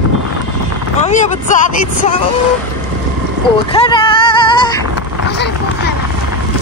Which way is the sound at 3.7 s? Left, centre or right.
Centre.